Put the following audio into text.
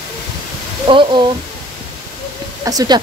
Oh, sudah.